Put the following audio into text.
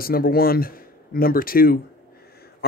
Number one. Number two.